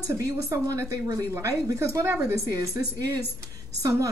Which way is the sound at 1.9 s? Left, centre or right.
Right.